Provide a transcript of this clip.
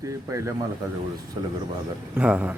ते पहिल्या मालकाजवळ सलगर भागात. हां हां.